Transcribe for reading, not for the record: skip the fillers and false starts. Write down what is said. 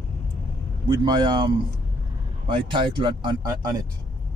With my title on it.